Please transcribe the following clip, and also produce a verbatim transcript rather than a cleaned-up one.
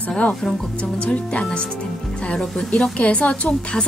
그런 걱정은 절대 안 하셔도 됩니다. 자, 여러분 이렇게 해서 총 다섯